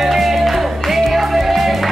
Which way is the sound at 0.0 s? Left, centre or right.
Centre.